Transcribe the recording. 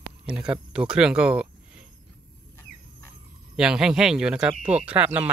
นี่นะครับตัวเครื่องก็ ยังแห้งๆอยู่นะครับพวกคราบน้ำมัน